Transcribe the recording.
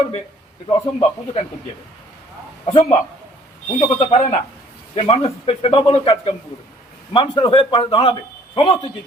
করবে, এটা অসম্ভব। পুজো কেন করতে যাবে? অসম্ভব। পুজো করতে পারে না। যে মানুষ সেবামূলক কাজকাম করবে, মানুষের হয়ে পাশে দাঁড়াবে, সমস্ত কিছু।